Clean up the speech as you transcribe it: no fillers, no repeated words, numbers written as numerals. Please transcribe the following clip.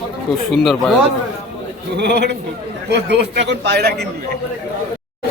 খুব সুন্দর পায়রা দুটো। দোস্ত এখন পায়রা কিনবে।